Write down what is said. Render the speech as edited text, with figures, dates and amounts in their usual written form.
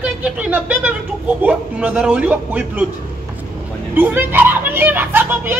Kitu inabeba vitu kubwa, tunadharauliwa kwa hii plot. Tumedharauliwa sababu ya